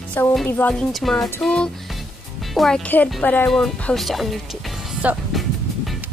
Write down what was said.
So I won't be vlogging tomorrow at all. Or I could, but I won't post it on YouTube. So.